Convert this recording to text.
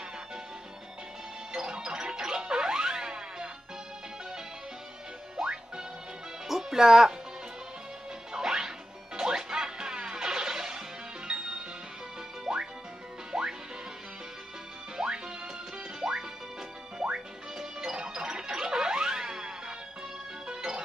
Oups là!